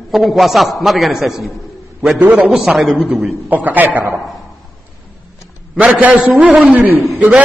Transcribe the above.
Xukunku waa saas, nabigana saas yidhi. Waa dawada ugu sarrayda lagu daweeyey qofka khayrka raba. Markaasuu wuxuu yidhi.